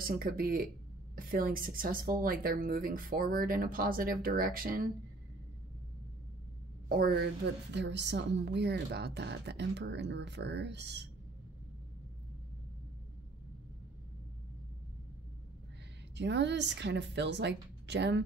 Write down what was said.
Could be feeling successful, like they're moving forward in a positive direction. Or, but there was something weird about that. The Emperor in reverse. Do you know what this kind of feels like, Gem?